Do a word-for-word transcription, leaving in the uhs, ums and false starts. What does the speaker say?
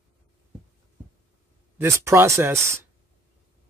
This process